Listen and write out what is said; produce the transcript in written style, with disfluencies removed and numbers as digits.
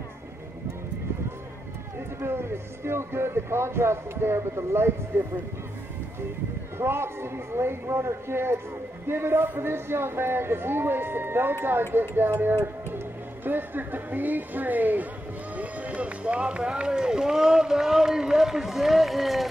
Visibility is still good, the contrast is there, but the light's different. Props to these late runner kids. Give it up for this young man, because he wasted no time getting down here. Mr. Dimitri. Dimitri from Squaw Valley. Squaw Valley representing.